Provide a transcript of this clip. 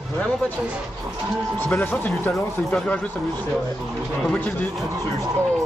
Vraiment pas de chance. C'est pas de la chance, c'est du talent, c'est hyper dur à jouer, Samus. C'est vrai. Pas moi qui le dis.